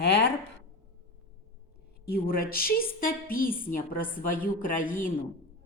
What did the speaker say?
Герб і урочиста пісня про свою країну.